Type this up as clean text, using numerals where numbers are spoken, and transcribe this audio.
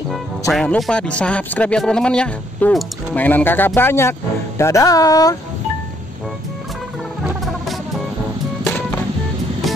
Jangan lupa di subscribe ya teman-teman ya. Tuh, mainan kakak banyak. Dadah.